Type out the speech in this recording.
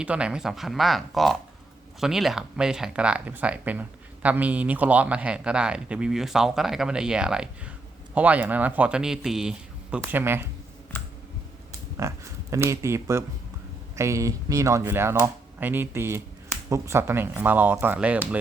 ตัวไหนไม่สำคัญบ้างก็ ตัวนี้เลยครับ ไม่ได้ใช้ก็ได้จะใส่เป็นถ้ามีนิโคลอสมาแทนก็ได้หรือจะบีบีเซาก็ได้ก็ไม่ได้แย่อะไร เพราะว่าอย่างน้อยๆพอเจ้านี่ตีปุ๊บใช่ไหม อ่ะเจ้านี่ตีปุ๊บ ไอ้นี่นอนอยู่แล้วเนาะไอ้นี่ตีปุ๊บสัตว์ตำแหน่งมารอตอนเริ่มเลย